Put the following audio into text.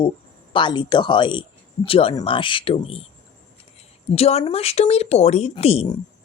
পালিত হয় জন্মাষ্টমী। জন্মাষ্টমীর পরের দিন।